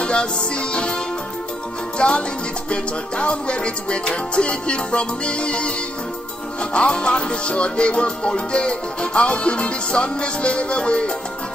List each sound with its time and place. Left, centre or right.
0.0 s music: left
2.0 s salsa music: left
2.7 s music: left